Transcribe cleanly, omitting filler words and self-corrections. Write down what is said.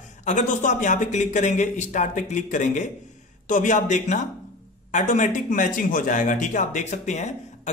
अगर दोस्तों आप यहाँ पे क्लिक करेंगे, स्टार्ट पे क्लिक करेंगे तो अभी आप देखना ऑटोमेटिक मैचिंग हो जाएगा, ठीक है। आप देख सकते हैं।